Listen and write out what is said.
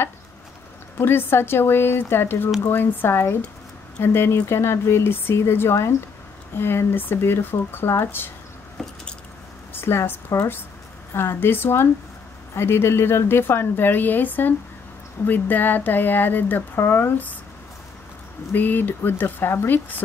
Put it such a way that it will go inside, and then you cannot really see the joint, and it's a beautiful clutch slash purse. This one I did a little different variation. With that I added the pearls bead with the fabric.